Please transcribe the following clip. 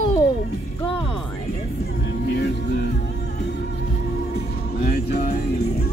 Oh, God. And here's the Magi.